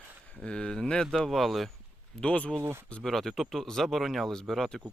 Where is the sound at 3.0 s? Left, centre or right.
Centre.